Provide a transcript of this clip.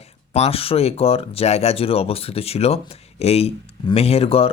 500 acre জায়গা জুড়ে অবস্থিত ছিল এই মেহেরগড়।